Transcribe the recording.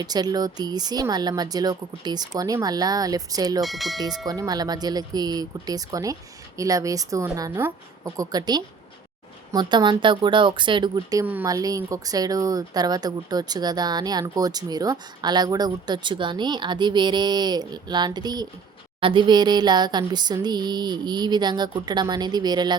సైడ్లో తీసి మళ్ళీ మధ్యలో ఒక కుట్టేసుకొని, మళ్ళీ లెఫ్ట్ సైడ్లో ఒక కుట్టేసుకొని, మళ్ళీ మధ్యలోకి కుట్టేసుకొని ఇలా వేస్తూ ఉన్నాను ఒక్కొక్కటి. మొత్తం అంతా కూడా ఒక సైడ్ కుట్టి మళ్ళీ ఇంకొక సైడు తర్వాత కుట్టవచ్చు కదా అని అనుకోవచ్చు మీరు. అలా కూడా కుట్టొచ్చు, కానీ అది వేరే లాంటిది, అది వేరేలాగా కనిపిస్తుంది. ఈ విధంగా కుట్టడం అనేది వేరేలా.